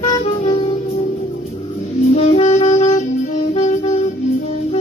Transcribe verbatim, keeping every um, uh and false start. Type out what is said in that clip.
(no speech)